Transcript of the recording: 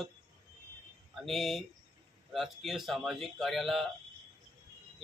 आणि राजकीय सामाजिक कार्याला.